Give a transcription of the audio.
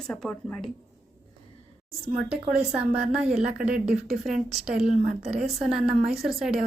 Support ಮಾಡಿ. ಮೊಟ್ಟೆ ಕೋಳಿ ಸಾಂಬಾರನ್ನ ಎಲ್ಲ ಕಡೆ ಡಿಫ್ರೆಂಟ್ ಸ್ಟೈಲಲ್ಲಿ ಮಾಡ್ತಾರೆ. ಸೊ ನಾನು ನಮ್ಮ ಮೈಸೂರು ಸೈಡ್ ಯಾವ